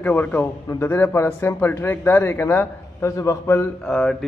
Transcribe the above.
ورکو؟ نو د دې لپاره سمپل ټریک دا دی کنه، تاسو به خپل.